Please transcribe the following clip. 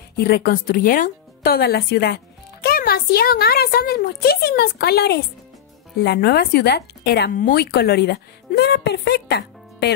Y reconstruyeron toda la ciudad. ¡Qué emoción! Ahora somos muchísimos colores. La nueva ciudad era muy colorida. No era perfecta, pero